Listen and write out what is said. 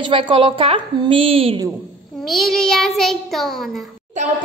Gente vai colocar milho. Milho e azeitona. Então,